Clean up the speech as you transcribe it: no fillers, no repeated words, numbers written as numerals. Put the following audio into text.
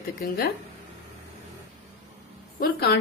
சேர்த்துக்குங்க. ஒரு 1/4.